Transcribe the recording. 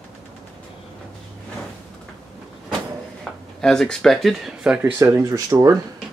As expected, factory settings restored.